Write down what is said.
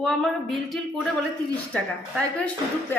ও আমাকে বিল টিল করে বলে 30 টাকা, তাই করে শুধু।